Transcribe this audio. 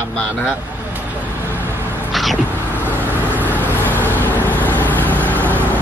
มานะฮะ